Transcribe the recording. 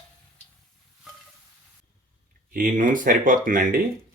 ఈ నూనె సరిపోతుందండి.